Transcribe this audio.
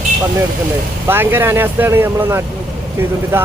വന്ന് കിടക്കുന്നത്. ഭയങ്കര അനാസ്ഥയാണ് നമ്മളെ നാട്ടിൽ ചെയ്തുകൊണ്ട്.